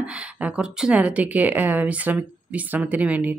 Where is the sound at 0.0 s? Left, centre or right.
Centre.